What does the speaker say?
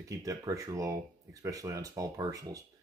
To keep that pressure low, especially on small parcels.